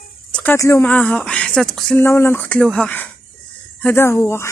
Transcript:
تقاتلوا معاها حتى تقتلنا ولا نقتلوها، هذا هو.